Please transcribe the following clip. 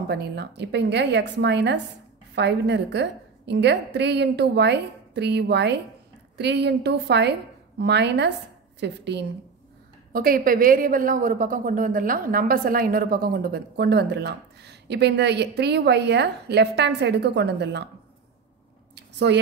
பண்ணிடலாம். இப்போ இங்கே எக்ஸ் மைனஸ் 5னு இருக்குது. இங்கே 3 into y 3y, 3 into 5 minus 15. Okay, இப்போ வேரியபிள்லாம் ஒரு பக்கம் கொண்டு வந்துடலாம், நம்பர்ஸ் எல்லாம் இன்னொரு பக்கம் கொண்டு வந்துடலாம். இப்போ இந்த 3yயை லெஃப்ட் ஹேண்ட் சைடுக்கு கொண்டு வந்துடலாம். ஸோ.